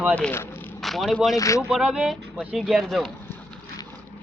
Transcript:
દે. પોણી બોણી પીવું પડે, પછી ઘેર જવું.